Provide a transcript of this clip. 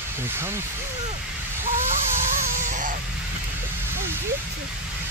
Here it comes. Oh,